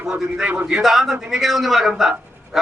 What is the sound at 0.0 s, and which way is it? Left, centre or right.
A man's voice, centre.